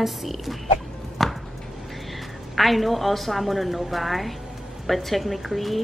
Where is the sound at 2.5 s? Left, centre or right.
Centre.